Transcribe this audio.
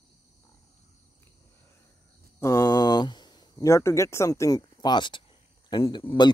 You have to get something fast and bulky.